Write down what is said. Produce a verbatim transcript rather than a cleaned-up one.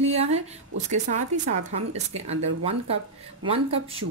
लिया है। उसके साथ ही साथ हम इसके अंदर one cup one cup sugar.